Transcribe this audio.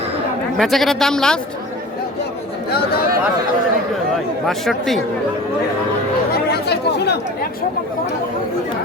বেচাকেনার দাম লাস্ট 62।